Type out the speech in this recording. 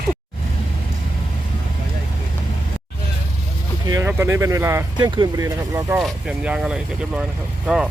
โอเคนะครับ ตอนนี้เป็นเวลาเที่ยงคืนพอดีนะครับ เราก็เปลี่ยนยางอะไรเสร็จเรียบร้อยนะครับ ก็